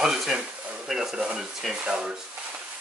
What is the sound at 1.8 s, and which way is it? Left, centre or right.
Speech, right.